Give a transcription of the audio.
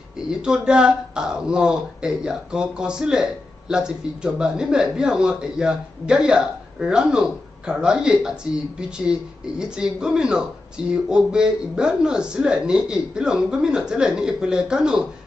Èyí tó dá àwọn ẹ̀yà kankan sílẹ̀ láti fi jọba níbẹ̀ bí àwọn ẹ̀yà Gaya, Rano, Karaye àti Bichi, èyí tí gómìnà tí ó gbé igbá náà sílẹ̀ ní ìpínlẹ̀ ọ̀hún, gómìnà tẹ́lẹ̀ ní ìpínlẹ̀ Kano.